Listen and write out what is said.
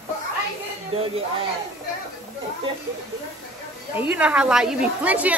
Dug it out. And you know how like you be flinching.